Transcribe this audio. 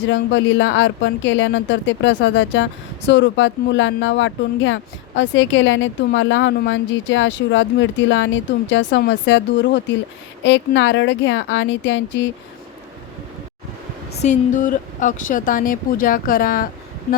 बजरंगबलीला अर्पण केल्यानंतर ते प्रसादाच्या स्वरूपात मुलांना वाटून घ्या. असे केल्याने तुम्हाला हनुमानजीचे आशीर्वाद मिळतील आणि तुमच्या समस्या दूर होतील. एक नारळ घ्या आणि त्यांची सिंदूर अक्षताने पूजा करा.